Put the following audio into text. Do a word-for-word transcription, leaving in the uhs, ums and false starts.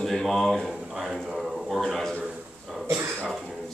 Demong, and I'm the organizer of this afternoon's.